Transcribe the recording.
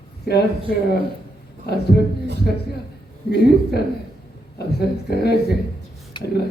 त्याच आजच्या दिवसाच्या निमित्ताने असं करायचं आहे. आणि.